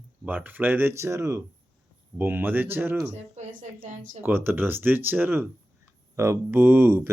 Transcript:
Butterfly తెచ్చారు, బొమ్మ తెచ్చారు, చెప్పు, ఏసైకి thanks చెప్పు. కొత్త డ్రెస్ తెచ్చారు. అబ్బో.